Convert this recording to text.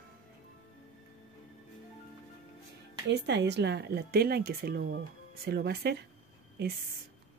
Esta es la tela en que se lo va a hacer. Es